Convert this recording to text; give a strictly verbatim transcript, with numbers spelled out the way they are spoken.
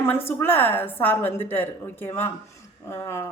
மனசுக்குள்ளே சார் வந்துட்டார், ஓகேவா?